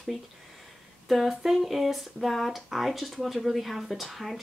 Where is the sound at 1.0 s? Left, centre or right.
Centre.